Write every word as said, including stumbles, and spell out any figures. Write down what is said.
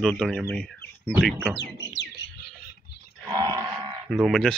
ددھ والیاں مہیں باریکاں۔ دو مجھاں۔